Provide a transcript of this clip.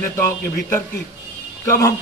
नेताओं के भीतर की कब हम।